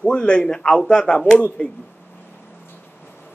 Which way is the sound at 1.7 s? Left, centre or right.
Left.